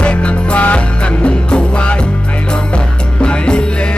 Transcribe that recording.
กันฝากกันเอาไว้ให้ลองไปเล